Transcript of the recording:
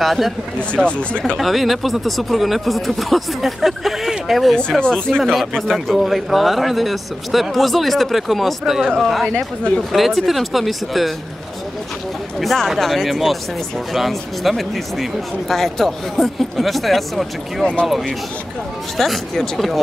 Kadar. Jesi nas uslikala? A vi nepoznata supruga nepoznatog prolaznika. Evo, upravo snimam nepoznatu prolaznicu. Naravno da jesam. Šta je, puzali ste preko mosta, jebote. Upravo nepoznatu prolaznicu. Recite nam šta mislite. Mislimo da nam je most božanski. Šta me ti snimaš? Pa eto. Pa znaš šta, ja sam očekivao malo više. Šta si ti očekivao?